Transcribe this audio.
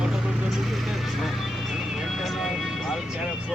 Maintenance વાલ ક્યારે.